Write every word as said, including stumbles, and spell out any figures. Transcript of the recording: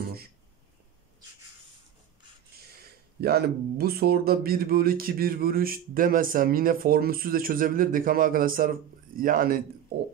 Yani bu soruda bir bölü iki, bir bölü üç demesem yine formülsüz de çözebilirdik ama arkadaşlar yani o